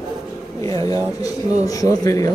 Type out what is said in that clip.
Yeah, y'all, just a little short video.